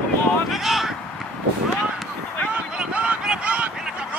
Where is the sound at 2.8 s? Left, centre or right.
Centre.